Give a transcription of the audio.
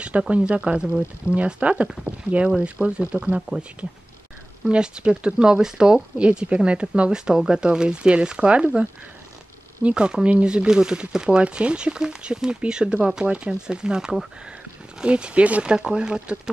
Такой не заказываю. Это у меня остаток, я его использую только на котике. У меня же теперь тут новый стол. Я теперь на этот новый стол готовые изделия складываю. Никак у меня не заберут тут это полотенчик. Что-то не пишет, два полотенца одинаковых. И теперь вот такой вот тут.